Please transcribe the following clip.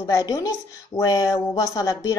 وبقدونس وبصله كبيرة.